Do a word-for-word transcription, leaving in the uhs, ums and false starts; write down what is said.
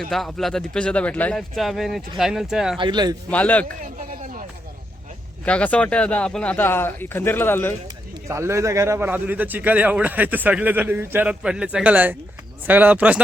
एकदा आपला आता दीपेश दादा भेटलाय, फायनलचा मालक. का कसं वाटतंय आता आपण आता खंदेरला चाललोय? चाललोय तर घरा, पण अजून इथं चिखल एवढा आहे तर सगळे जण विचारात पडले. सगळं आहे, सगळा प्रश्न.